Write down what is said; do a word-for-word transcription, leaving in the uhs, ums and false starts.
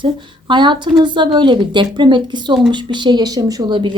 Hayatınızda böyle bir deprem etkisi olmuş bir şey yaşamış olabilir.